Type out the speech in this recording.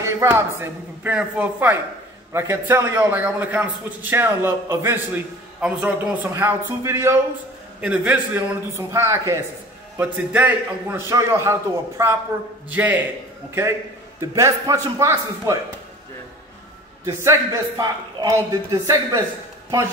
Robinson. We preparing for a fight. But I kept telling y'all, like, I want to kind of switch the channel up eventually. I'm gonna start doing some how-to videos, and eventually I want to do some podcasts. But today, I'm gonna show y'all how to throw a proper jab, okay? The best punch in boxing is what? Yeah. The second best punch.